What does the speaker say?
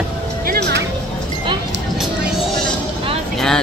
Yan naman. Yan.